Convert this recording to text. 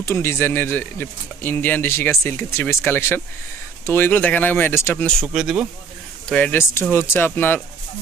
নতুন ডিজাইনের ইন্ডিয়ান ঋষিকা সিল্কের three piece collection. তো এগুলো দেখানোর আগে আমি অ্যাড্রেসটা আপনাদের শো করে দেবো। তো অ্যাড্রেসটা হচ্ছে আপনার